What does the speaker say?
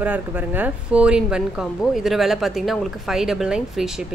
சூப்பராக இருக்குது பாருங்கள். 4 in 1 combo. இதோட விலை பார்த்தீங்கன்னா உங்களுக்கு 599 ஃப்ரீ ஷிப்பிங்.